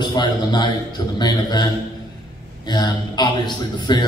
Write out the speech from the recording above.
Fight of the night to the main event, and obviously the fans.